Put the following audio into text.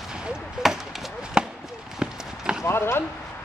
War dran.